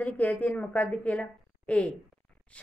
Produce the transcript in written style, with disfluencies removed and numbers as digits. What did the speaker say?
කියලා තියෙන්නේ මොකද්ද කියලා? A.